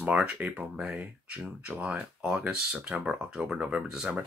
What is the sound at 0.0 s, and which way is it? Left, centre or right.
Speech, centre.